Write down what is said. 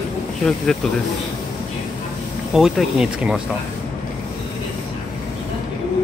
ひろゆき Z です。大分駅に着きました。